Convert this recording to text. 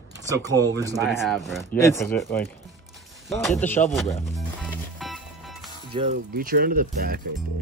So cold or something. I have, bro. Yeah, because it like. Get the shovel, bro. Joe, reach around to the back right there.